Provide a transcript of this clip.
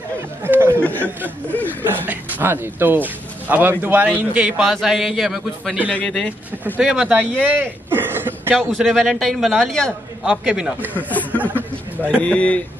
हाँ जी, तो अब हम दोबारा इनके ही पास आए हैं, ये हमें कुछ फनी लगे थे। तो ये बताइए, क्या उसने वैलेंटाइन बना लिया आपके बिना? भाई।